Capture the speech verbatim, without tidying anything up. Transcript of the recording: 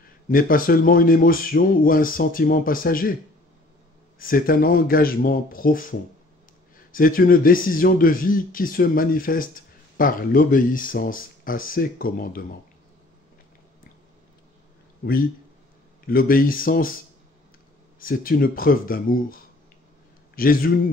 n'est pas seulement une émotion ou un sentiment passager, c'est un engagement profond. C'est une décision de vie qui se manifeste par l'obéissance à ses commandements. Oui, l'obéissance, c'est une preuve d'amour. Jésus.